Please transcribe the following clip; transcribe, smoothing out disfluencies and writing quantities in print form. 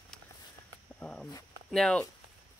Now,